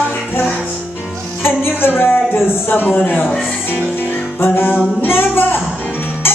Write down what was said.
Pelt and give the rag to someone else. But I'll never,